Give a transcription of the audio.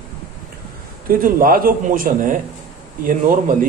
तो ये जो laws of motion है ये नॉर्मली